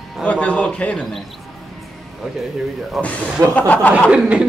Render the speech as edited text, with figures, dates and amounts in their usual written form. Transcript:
Look, there's a little cave in there. Okay, here we go. Oh. I didn't mean